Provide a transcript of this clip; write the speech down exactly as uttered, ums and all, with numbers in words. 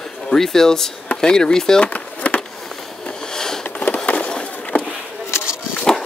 Refills. Can I get a refill?